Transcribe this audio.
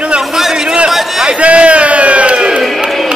일어나, 엉덩이 일어나. 나이스!